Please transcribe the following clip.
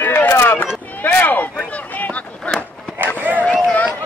Down.